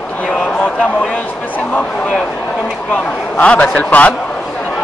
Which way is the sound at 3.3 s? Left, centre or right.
Centre.